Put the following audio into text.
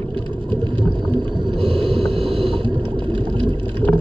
(no speech)